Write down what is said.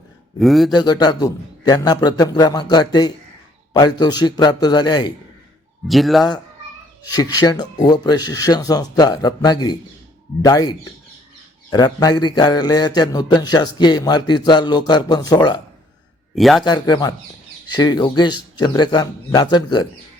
विविध गटातून त्यांना प्रथम क्रमांकाचे पारितोषिक प्राप्त झाले आहे. जिल्हा शिक्षण व प्रशिक्षण संस्था रत्नागिरी, डाईट रत्नागिरी कार्यालयाच्या नूतन शासकीय इमारतीचा लोकार्पण सोहळा. या कार्यक्रमात श्री योगेश चंद्रकांत नाचणकर.